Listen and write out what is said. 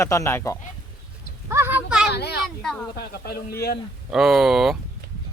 ตอนไหนเกาะ เพราะเขาไปโรงเรียนต่อ หมูกระทะกับไปโรงเรียน โอ้